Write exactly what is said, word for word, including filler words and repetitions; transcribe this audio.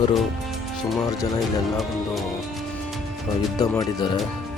ಸುಮಾರು ಜನ ಇಲ್ಲೆಲ್ಲ ಒಂದು ಯುದ್ಧ ಮಾಡಿದ್ದಾರೆ.